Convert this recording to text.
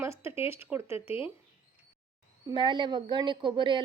ಮಸ್ತ್ ಟೇಸ್ಟ್ ಕೊಡ್ತೈತಿ. ಮ್ಯಾಲೆ ಒಗ್ಗರಣೆ ಕೊಬ್ಬರಿ.